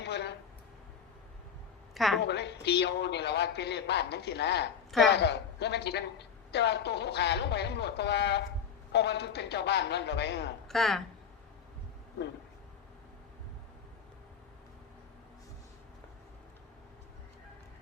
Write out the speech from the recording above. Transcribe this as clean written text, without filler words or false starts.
เพิ่น ค่ะ ปู่ก็เลยตีเอานี่ล่ะว่าเป็นเลขบ้านจังซี่นะ ค่ะ แต่ว่าก็แล้วมันสิเป็นแต่ว่าตัว65ลงไปตำรวจเพราะว่าพอมันเป็นเจ้าบ้านมันก็ไปเออ ค่ะ อืม